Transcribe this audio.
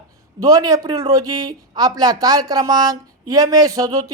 2 April रोजी आपल्या car क्रमांक MA 37.